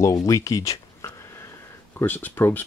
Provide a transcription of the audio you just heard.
Low leakage. Of course, this probe's